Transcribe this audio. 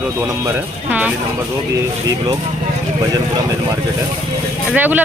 2 number है, हाँ। गली number 2, B block, Bhajanpura main market है। रेगुलर।